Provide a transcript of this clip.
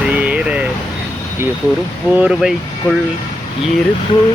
ஏற ஒரு போர்வைக்குள் இரு.